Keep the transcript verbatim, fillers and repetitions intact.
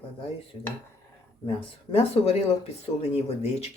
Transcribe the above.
Вкладаю сюди м'ясо. М'ясо варила в підсоленій водичці.